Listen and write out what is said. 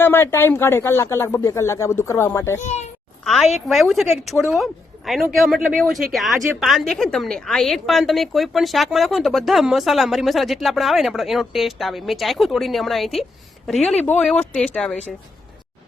Time કાઢે કલાક કલાક, 2-2 કલાક આ બધું કરવા માટે. આ એક વાવ્યું છે કે એક છોડવો. એનો કહેવા મતલબ એવો છે કે આ જે પાન દેખે ને તમને, આ એક પાન તમે કોઈ પણ શાકમાં નાખો ને તો બધા મસાલા, મરી મસાલા જેટલા પણ આવે ને આપણો, એનો ટેસ્ટ આવે. મેં ચાખ્યું તોડીને હમણાં અહીંથી, રિયલી બહુ એવો ટેસ્ટ આવે છે.